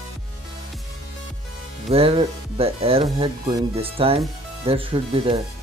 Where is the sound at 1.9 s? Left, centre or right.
Centre.